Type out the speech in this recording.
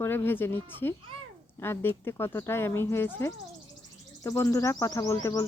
করে ভেজে নিচ্ছি। আর দেখতে কতটা এমই হয়েছে। তো বন্ধুরা, কথা বলতে বলতে।